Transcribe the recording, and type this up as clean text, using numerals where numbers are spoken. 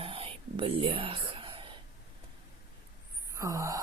Ай, бляха.